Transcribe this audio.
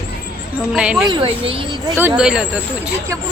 હમણાં એને તું જ બોલ્યો તો, તું જ.